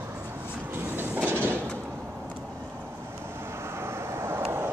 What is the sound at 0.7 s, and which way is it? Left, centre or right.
Train, right.